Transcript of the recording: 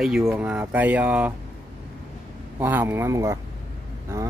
Vườn cây hoa hồng á mọi người. Đó.